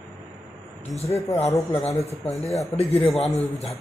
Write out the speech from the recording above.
दूसरे पर आरोप लगाने से पहले अपने गिरेबान में भी झांक।